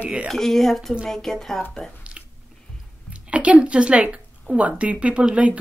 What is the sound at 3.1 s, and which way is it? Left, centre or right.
A woman's voice, right.